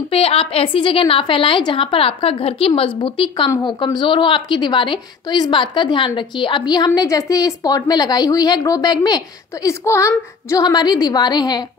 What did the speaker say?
पे आप ऐसी जगह ना फैलाएं जहां पर आपका घर की मजबूती कम हो, कमज़ोर हो आपकी दीवारें, तो इस बात का ध्यान रखिए। अब ये हमने जैसे इस पॉट में लगाई हुई है ग्रो बैग में, तो इसको हम जो हमारी दीवारें हैं।